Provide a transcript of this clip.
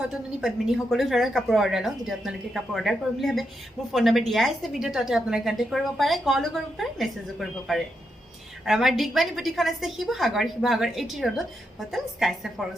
Cotton, Padmini সকলো ধৰণৰ কাপোৰ অৰ্ডাৰ লওঁ। যদি আপোনালোকে কাপোৰ অৰ্ডাৰ কৰিম বুলি ভাবে, মোৰ ফোন নম্বৰ দিয়াই আছে ভিডিঅ' তাতে আপোনালোকে কণ্টেক্ট কৰিব পাৰে, কলো কৰিব পাৰে, মেছেজো কৰিব পাৰে। আৰু আমাৰ দিগবাণী বুটিকখন আছে শিৱসাগৰ, শিৱসাগৰ 80 ৰোডত, হোটেল স্কাই চেফৰ।